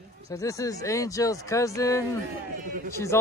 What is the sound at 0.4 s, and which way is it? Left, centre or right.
Speech, centre.